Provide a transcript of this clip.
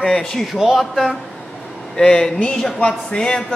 XJ, Ninja 400.